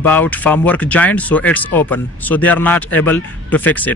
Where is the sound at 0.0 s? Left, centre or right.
Centre.